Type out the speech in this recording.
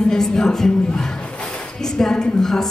Is not feeling well. He's back in the hospital.